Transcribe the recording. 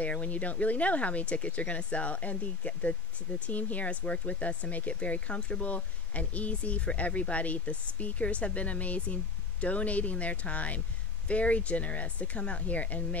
There when you don't really know how many tickets you're going to sell. And the team here has worked with us to make it very comfortable and easy for everybody. The speakers have been amazing, donating their time, very generous to come out here and